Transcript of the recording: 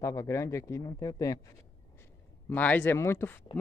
Tava grande aqui, não tenho tempo. Mas é muito,